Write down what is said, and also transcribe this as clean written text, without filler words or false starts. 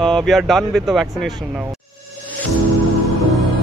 We are done with the vaccination now.